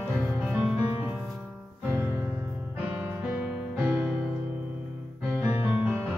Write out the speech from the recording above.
(no speech)